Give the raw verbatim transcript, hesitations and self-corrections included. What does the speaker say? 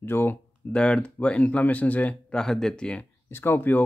जो दर्द व इन्फ्लामेशन से राहत देती है। इसका उपयोग।